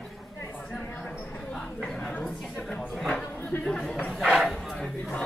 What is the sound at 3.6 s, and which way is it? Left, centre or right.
Chatter, centre.